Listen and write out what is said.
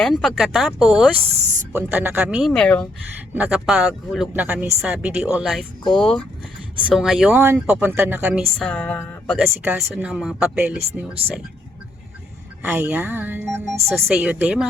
And pagkatapos, punta na kami. Merong nakapaghulog na kami sa BDO Life ko. So ngayon, pupunta na kami sa pag-asikaso ng mga papeles ni Jose. Ayan. So see you there, mga.